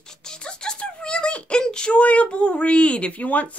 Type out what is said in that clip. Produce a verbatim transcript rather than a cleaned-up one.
Just, just a really enjoyable read. If you want